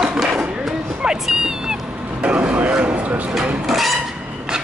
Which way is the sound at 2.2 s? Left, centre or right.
Right.